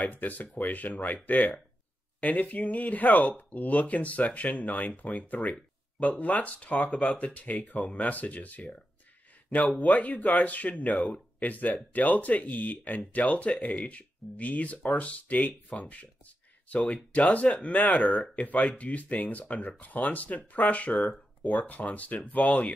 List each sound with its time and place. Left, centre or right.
0.0 s speech: left